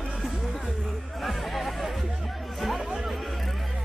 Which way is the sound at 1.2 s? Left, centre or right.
Centre.